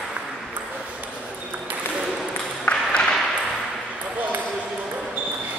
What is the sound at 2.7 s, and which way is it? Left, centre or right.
Ping, centre.